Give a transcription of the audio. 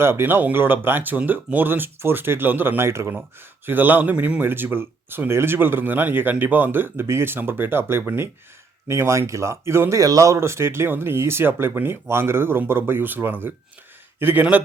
அப்படின்னா உங்களோட பிரான்ச் வந்து மோர் தென் 4 ஸ்டேட்டில் வந்து ரன் ஆகிட்டு இருக்கணும். ஸோ இதெல்லாம் வந்து minimum eligible. So இந்த எலிஜிபிள் இருந்ததுன்னா நீங்கள் கண்டிப்பாக வந்து இந்த பிஹெச் நம்பர் பிளேட்டை அப்ளை பண்ணி நீங்கள் வாங்கிக்கலாம். இது வந்து எல்லாரோட ஸ்டேட்லேயும் வந்து நீங்கள் ஈஸியாக அப்ளை பண்ணி வாங்குறதுக்கு ரொம்ப ரொம்ப யூஸ்ஃபுல்லானது. இதுக்கு என்னென்ன